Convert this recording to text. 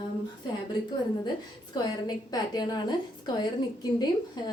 Fabric വരുന്നത് square neck pattern ആണ്. Square നെക്കിന്റെയും